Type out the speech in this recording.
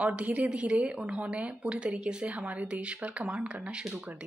और धीरे धीरे उन्होंने पूरी तरीके से हमारे देश पर कमांड करना शुरू कर दिया।